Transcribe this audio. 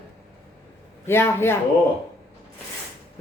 เฮียเฮีย โอ้